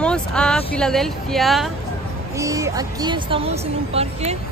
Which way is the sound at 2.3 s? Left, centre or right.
Centre.